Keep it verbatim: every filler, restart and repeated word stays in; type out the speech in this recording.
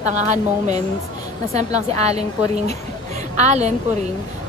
Tangahan moments. Nasemplang si Aling Puring. Allen Puring.